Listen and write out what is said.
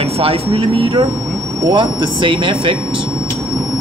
5 millimeter, or the same effect.